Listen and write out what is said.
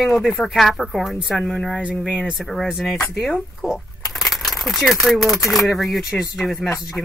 Will be for Capricorn, Sun, Moon, Rising, Venus. If it resonates with you, cool. It's your free will to do whatever you choose to do with the message given.